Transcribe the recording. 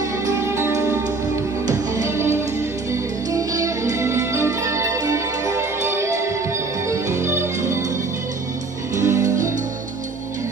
(no speech)